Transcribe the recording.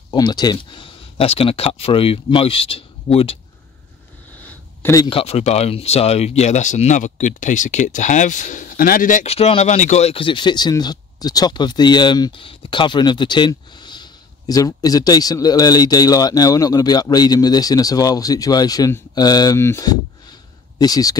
on the tin. That's going to cut through most wood, can even cut through bone. So yeah, that's another good piece of kit to have. An added extra, and I've only got it because it fits in the top of the covering of the tin, is a decent little LED light. Now, we're not going to be up reading with this in a survival situation. This is